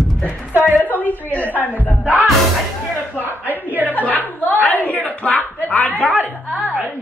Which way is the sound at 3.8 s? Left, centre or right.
Left.